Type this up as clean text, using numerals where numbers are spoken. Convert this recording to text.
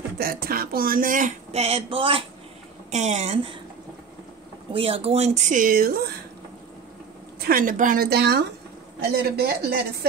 Put that top on there, bad boy. And we are going to turn the burner down a little bit, let it